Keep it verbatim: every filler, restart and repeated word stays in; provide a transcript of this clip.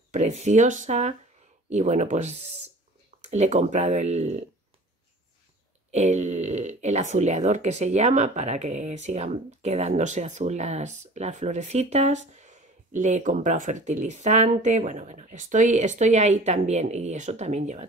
Preciosa. Y bueno, pues le he comprado el, el, el azuleador que se llama para que sigan quedándose azul las, las florecitas. Le he comprado fertilizante, bueno, bueno, estoy, estoy ahí también y eso también lleva.